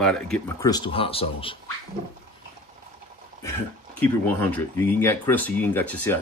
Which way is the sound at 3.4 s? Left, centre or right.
Centre.